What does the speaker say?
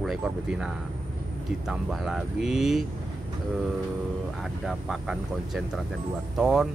Ekor betina. Ditambah lagi ada pakan konsentratnya 2 ton.